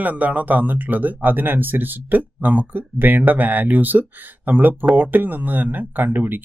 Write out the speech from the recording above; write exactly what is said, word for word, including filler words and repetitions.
എന്താണോ തന്നിട്ടുള്ളത് അതിനനുസരിച്ചിട്ട് നമുക്ക് വേണ്ട വാല്യൂസ് നമ്മൾ പ്ലോട്ടിൽ നിന്ന് തന്നെ കണ്ടുപിടിക്കും.